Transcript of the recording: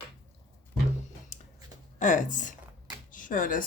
Evet. Şöyle.